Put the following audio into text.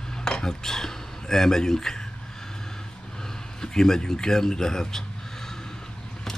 Hát elmegyünk, kimegyünk enni, de hát.